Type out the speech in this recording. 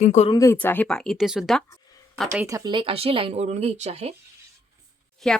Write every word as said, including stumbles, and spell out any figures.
करून घ्यायचं आहे. पहा, इथे सुद्धा आता इथे आपल्याला एक अशी लाईन ओढून घ्यायची आहे. हे.